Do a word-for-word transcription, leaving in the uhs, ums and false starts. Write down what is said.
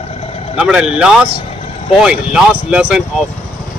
നമ്മുടെ last point, last lesson of.